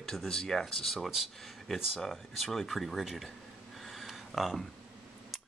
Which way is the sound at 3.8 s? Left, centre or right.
Centre.